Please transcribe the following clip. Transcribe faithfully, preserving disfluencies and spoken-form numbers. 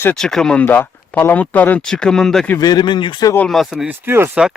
Çıkımında, palamutların çıkımındaki verimin yüksek olmasını istiyorsak.